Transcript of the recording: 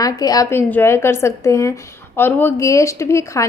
के आप इंजॉय कर सकते हैं और वो गेस्ट भी खाने।